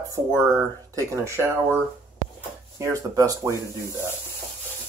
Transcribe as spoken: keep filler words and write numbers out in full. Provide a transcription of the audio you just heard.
For taking a shower, here's the best way to do that.